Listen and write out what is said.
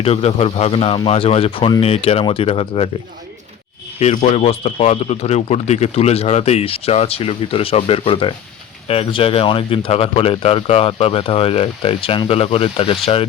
Videographer ভাগনা মাঝে মাঝে phone নিয়ে কেরামতি দেখাতে থাকে। এরপরে বস্তার পা দুটো ধরে উপর দিকে তুলে ঝাড়াতেই যা ছিল ভিতরে সব বের করে দেয়। এক জায়গায় অনেকদিন থাকার ফলে তার গা হাত পা ব্যথা হয়ে যায়, তাই চ্যাংদোলা করে তাকে।